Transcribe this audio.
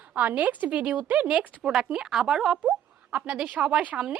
Next ভিডিওতে next product নিয়ে আবারও আপু আপনাদের সবার সামনে।